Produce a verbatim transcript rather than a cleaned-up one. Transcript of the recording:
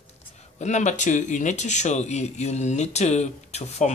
With number two, you need to show, you, you need to, to form.